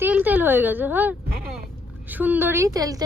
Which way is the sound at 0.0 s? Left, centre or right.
Centre.